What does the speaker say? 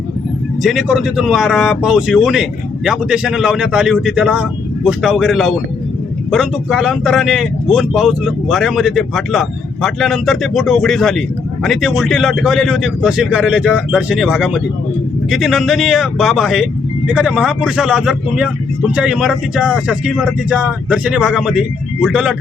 जेणेकरून तिथून वारा पाऊस येऊ नये या उद्देशाने लावण्यात आली होती, त्याला गोष्टा वगैरे लावून. परंतु कालांतराने ऊन पाऊस वाऱ्यामध्ये ते फाटला. फाटल्यानंतर ते फोटो उघडी झाली आणि ते उलटी लटकवलेली होती तहसील कार्यालयाच्या दर्शनीय भागामध्ये. किती नंदनीय बाब आहे. एखाद्या महापुरुषाला जर तुम्ही तुमच्या इमारतीच्या, शासकीय इमारतीच्या दर्शनीय भागामध्ये उलटं.